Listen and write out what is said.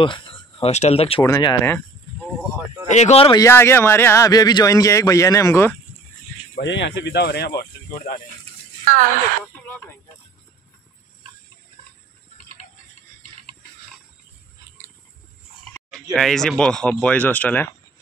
Hostel तक छोड़ने जा रहे हैं। एक और भैया आ गए हमारे यहाँ, अभी अभी ज्वाइन किया एक भैया ने हमको। भैया यहाँ से विदा हो रहे हैं, अब हॉस्टल की ओर जा रहे हैं। गाइस ये बॉयज़ हॉस्टल है।